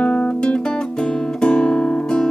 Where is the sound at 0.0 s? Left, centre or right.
Left.